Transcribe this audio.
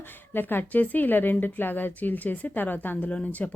ఇలా కట్ చేసి ఇలా రెండిట్లాగా చీల్చేసి తర్వాత అందులో నుంచి.